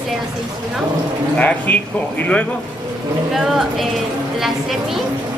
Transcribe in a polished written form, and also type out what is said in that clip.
061. Ah, hijo. ¿Y luego? Luego la semi.